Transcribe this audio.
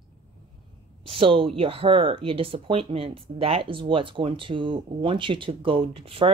So your hurt, your disappointments, that is what's going to want you to go